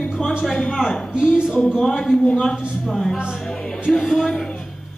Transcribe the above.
And contrite heart, these, O God, you will not despise. Do good.